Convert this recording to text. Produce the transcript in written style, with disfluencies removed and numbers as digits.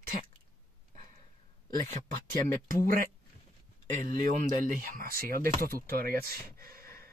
Le KTM pure. E le Honda e le... Ma sì, ho detto tutto, ragazzi.